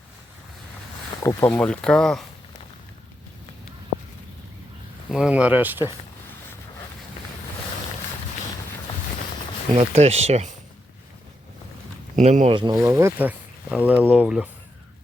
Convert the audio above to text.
Купа малька. Ну і нарешті на те, що не можна ловити, але ловлю.